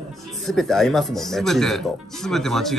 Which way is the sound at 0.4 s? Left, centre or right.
Centre.